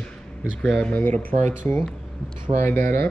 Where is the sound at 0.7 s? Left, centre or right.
Left.